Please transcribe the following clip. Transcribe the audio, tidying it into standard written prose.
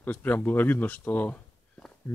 То есть прям было видно, что